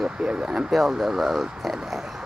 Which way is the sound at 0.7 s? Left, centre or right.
Centre.